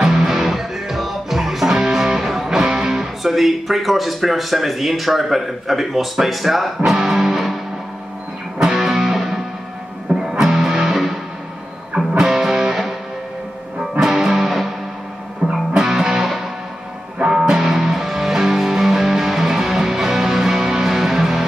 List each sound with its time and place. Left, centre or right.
0.0 s music: centre
1.9 s speech: centre
6.9 s music: centre
12.2 s music: centre
13.9 s music: centre
17.3 s music: centre